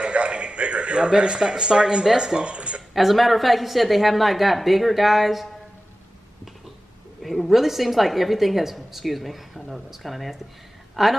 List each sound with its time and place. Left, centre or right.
0.0 s a sound: right
2.1 s speech: centre
2.9 s a woman's voice: centre
7.2 s a woman's voice: centre